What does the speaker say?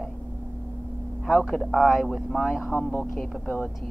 How could I, with my humble capabilities,